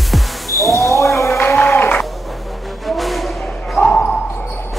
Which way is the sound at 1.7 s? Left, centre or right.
Left.